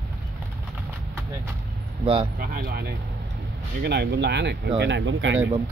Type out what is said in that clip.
Đây. Vâng. Có hai loại này. Cái này bấm lá này, còn cái này bấm cành. Cái này bấm.